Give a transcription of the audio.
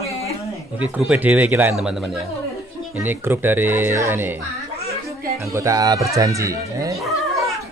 Ini grup dhewe iki lain, teman-teman ya. Ini grup dari ini anggota berjanji.